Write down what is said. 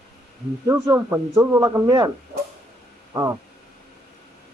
就是用粉猪肉那个面啊。